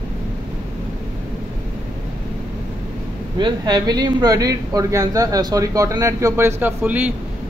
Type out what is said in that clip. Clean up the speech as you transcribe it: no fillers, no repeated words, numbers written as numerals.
With heavily embroidered organza, sorry, cotton net के ऊपर इसका फुली।